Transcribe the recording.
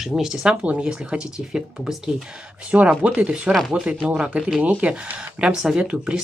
Вместе с ампулами, если хотите эффект побыстрее. Все работает и все работает на ура. К этой линейке прям советую.